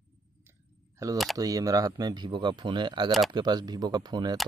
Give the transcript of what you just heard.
Hello दोस्तों, ये मेरा हाथ में वीवो का फ़ोन है। अगर आपके पास वीवो का फ़ोन है तो।